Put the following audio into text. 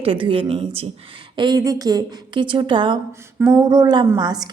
ধুয়ে নিয়েছি। এইদিকে কিছুটা মৌরলা মাছ।